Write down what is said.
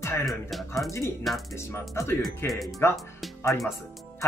えるみたいな感じになってしまったという経緯があります。